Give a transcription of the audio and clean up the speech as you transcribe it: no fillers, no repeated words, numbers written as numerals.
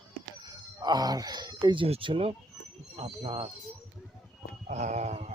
আর এই যে হচ্ছিল আপনার।